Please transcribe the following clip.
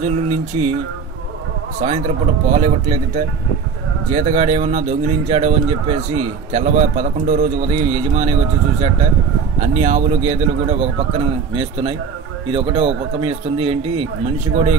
రోజుల నుంచి సాయంత్రం పూట పాలు ఇవ్వట్లేదుట. జీతగాడేమన్నా దొంగిలించాడో అని చెప్పేసి 11వ రోజు ఉదయం యజమాని వచ్చి చూశాట. అన్ని ఆవులు గేదెలు కూడా ఒక పక్కన మేస్తున్నాయి, ఇది ఒకటే ఒక పక్క మేస్తుంది. ఏంటి మనిషి కూడా.